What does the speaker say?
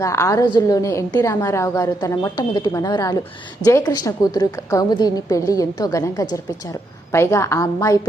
ఆ రోజుల్లోనే ఎన్టీ రామారావు గారు తన మొట్టమొదటి మనవరాలు జయకృష్ణ కూతురు కౌముదిని పెళ్లి ఎంతో ఘనంగా జరిపించారు. పైగా ఆ అమ్మాయి